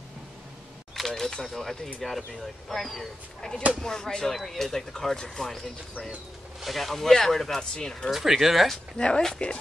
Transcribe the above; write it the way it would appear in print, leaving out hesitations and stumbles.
So that's not going. I think you got to be like up here. I could do it more right over you. It's like the cards are flying into frame. Like I'm less worried about seeing her. That's pretty good, right? That was good.